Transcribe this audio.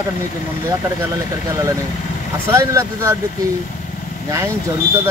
అక్కడ మీటింగ్ ఉంది, అక్కడికి వెళ్ళాలి, ఇక్కడికి వెళ్ళాలని అసలైన లబ్ధిదారుడికి న్యాయం జరుగుతుందా?